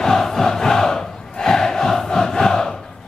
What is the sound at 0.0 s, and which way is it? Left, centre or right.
Crowd, centre.